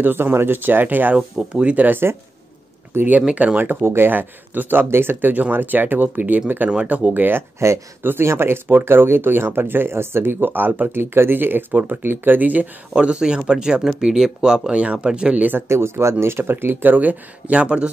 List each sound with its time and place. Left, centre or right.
0.0 s speech: right
2.9 s speech: right
3.3 s speech: centre
3.8 s speech: right
6.7 s speech: centre
7.2 s speech: right
7.5 s speech: right
8.0 s speech: right
12.9 s speech: centre
15.7 s speech: right; by 17.8 s centre